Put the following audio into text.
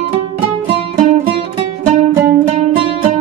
(no speech)